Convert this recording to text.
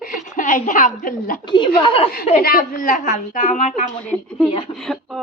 এটা আব্দুল্লাহ। কি বার আছে? এটা আব্দুল্লাহ খান, তা আমার কামড়ের দিয়া।